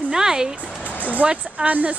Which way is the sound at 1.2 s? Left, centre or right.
Right.